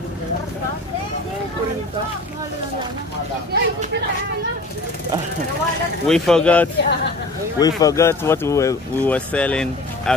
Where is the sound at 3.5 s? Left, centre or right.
Right.